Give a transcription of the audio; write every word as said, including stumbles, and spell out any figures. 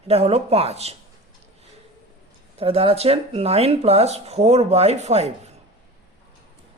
এটা হলো পাঁচ। তাহলে দাঁড়াচ্ছে nine plus four by five।